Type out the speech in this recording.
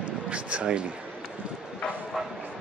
It's tiny.